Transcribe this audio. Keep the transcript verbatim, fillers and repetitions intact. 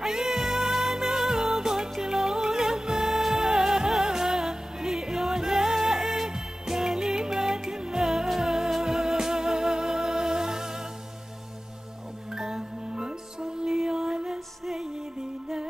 نهضة العلماء لإعلاء كلمات الله. اللهم صل على سيدنا.